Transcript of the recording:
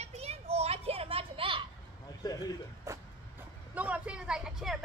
Oh, I can't imagine that. I can't either. No, what I'm saying is I can't.